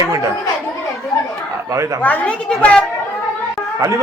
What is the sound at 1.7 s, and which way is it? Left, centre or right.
Speech, right.